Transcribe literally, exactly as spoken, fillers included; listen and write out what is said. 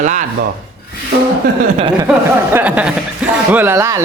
ลาดบ่ เมื่อละลาด.